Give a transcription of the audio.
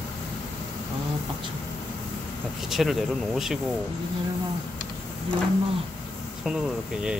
아, 빡쳐. 기체를 내려놓으시고 이게 내려놔. 이리 놔. 손으로 이렇게, 예.